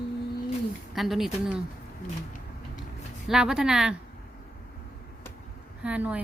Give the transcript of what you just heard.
กันตัวนี้ตัวหนึ่ง ลาวพัฒนา ฮานอย